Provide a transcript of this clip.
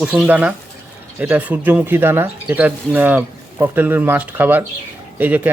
কুসুম দানা, এটা সূর্যমুখী দানা, যেটা ককটেলের মাস্ট খাবার। এই যে।